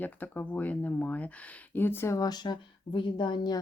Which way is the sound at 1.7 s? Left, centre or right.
Left.